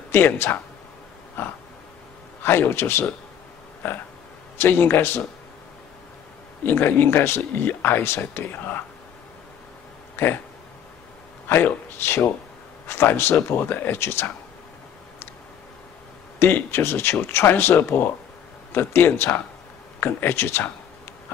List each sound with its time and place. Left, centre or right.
0.1 s speech: left
6.6 s speech: left
10.1 s speech: left
11.4 s speech: left
16.3 s speech: left